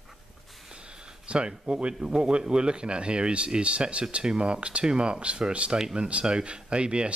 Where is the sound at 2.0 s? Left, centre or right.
Centre.